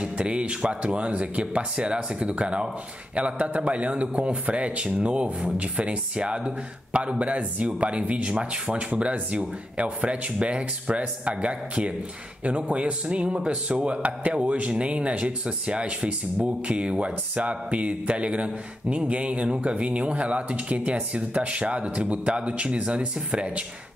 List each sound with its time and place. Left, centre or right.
0.0 s a man's voice: right